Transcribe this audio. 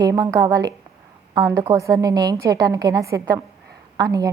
క్షేమం కావాలి. అందుకోసం నేనేం చేయటానికైనా సిద్ధం అని.